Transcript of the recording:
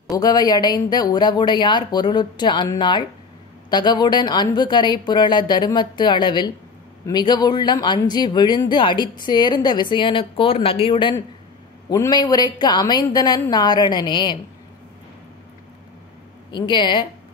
உகவையடைந்த உறவுடையார் பொருளுற்ற அந்நாள் தகவுடன் அன்பு கரை புரள தருமத்து அளவில் மிகவுள்ளம் அஞ்சி விழுந்து அடிச்சேர்ந்த விசயனுக்கோர் நகையுடன் உண்மை உரைக்க அமைந்தனன் நாரணனே. இங்கே.